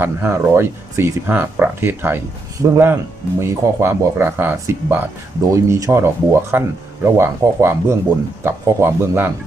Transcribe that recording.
2545 ประเทศไทย เบื้องล่างมีข้อความบอกราคา 10 บาท โดยมีช่อดอกบัวขั้นระหว่างข้อความเบื้องบนกับข้อความเบื้องล่าง